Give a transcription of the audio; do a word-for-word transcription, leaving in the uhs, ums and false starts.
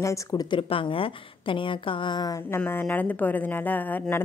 Signals கொடுத்துருப்பாங்க. தனியாக கா நம்ம நடந்து போகிறதுனால நடந்து.